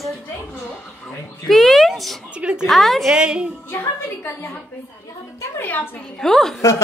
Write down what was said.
Pinch आज यहाँ पे निकल, यहाँ पे, यहाँ पे क्या करे, यहाँ पे निकल। हो।